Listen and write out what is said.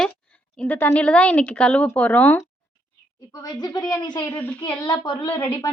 இந்த தண்ணியில் தான் இன்றைக்கி கழுவ போகிறோம். இப்போ வெஜ் பிரியாணி செய்கிறதுக்கு எல்லா பொருளும் ரெடி.